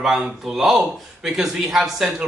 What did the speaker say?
Around the globe, because we have sent a